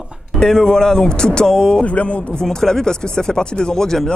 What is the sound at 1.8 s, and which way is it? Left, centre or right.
Speech, left.